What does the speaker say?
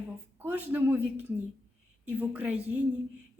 В кожному вікні, і в Україні,